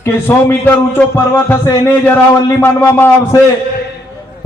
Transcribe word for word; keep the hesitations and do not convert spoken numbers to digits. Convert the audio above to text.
કે સો મીટર ઊંચો પર્વત હશે એને જ અરાવલ્લી માનવામાં આવશે.